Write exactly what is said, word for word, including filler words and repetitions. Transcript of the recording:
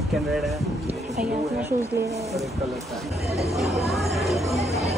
Red है, भैया अपना शूज़ ले रहे हैं। और एक कलर का।